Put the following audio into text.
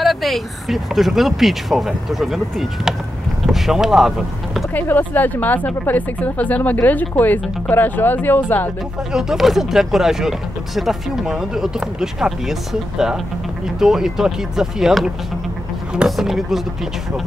Parabéns. Tô jogando Pitfall, velho. Tô jogando Pitfall. O chão é lava. Colocar em velocidade máxima pra parecer que você tá fazendo uma grande coisa. Corajosa e ousada. Eu tô fazendo treco corajoso. Você tá filmando, eu tô com duas cabeças, tá? E tô aqui desafiando os inimigos do Pitfall.